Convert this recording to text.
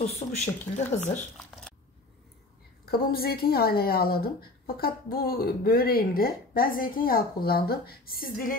Sosu bu şekilde hazır. Kabımı zeytinyağıyla yağladım. Fakat bu böreğimde ben zeytinyağı kullandım. Siz